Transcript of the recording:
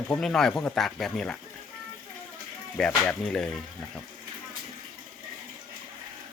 ผมน้อยๆผมก็ตากแบบนี้ล่ะ แบบนี้เลยนะครับ